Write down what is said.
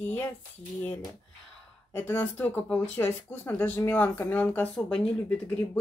Все съели. Это настолько получилось вкусно, даже Миланка. Миланка особо не любит грибы.